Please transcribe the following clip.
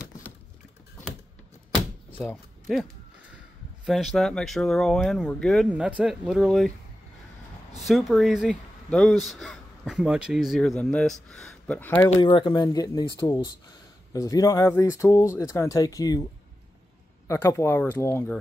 So yeah, finish that, make sure they're all in, we're good, and that's it. Literally super easy. Those are much easier than this, but highly recommend getting these tools, because if you don't have these tools, it's going to take you a couple hours longer.